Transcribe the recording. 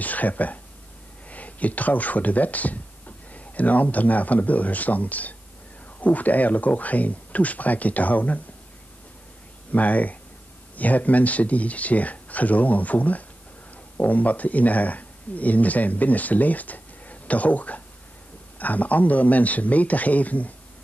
Scheppen. Je trouwt voor de wet en een ambtenaar van de burgerstand hoeft eigenlijk ook geen toespraakje te houden. Maar je hebt mensen die zich gedwongen voelen om wat in zijn binnenste leeft, toch ook aan andere mensen mee te geven.